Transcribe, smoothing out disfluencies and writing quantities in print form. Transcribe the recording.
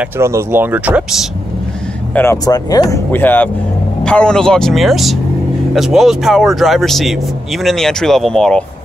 Connected on those longer trips. And up front here, we have power windows, locks, and mirrors, as well as power driver's seat, even in the entry-level model.